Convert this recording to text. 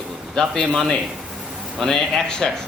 যাতে মানে মানে 100 100।